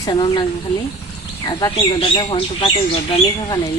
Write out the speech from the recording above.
লাগবে খালি। আর পাতির গড্ডাটা এখন তো পাতির গড্ডা লিখে ফেলাইলে।